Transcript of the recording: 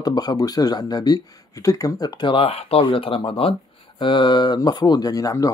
طبخ أبو ساجد عنابي، جبت لكم اقتراح طاولة رمضان. المفروض يعني نعملوها.